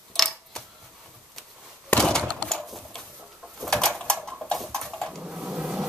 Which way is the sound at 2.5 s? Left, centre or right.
Centre.